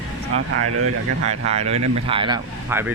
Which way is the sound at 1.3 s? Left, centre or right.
Centre.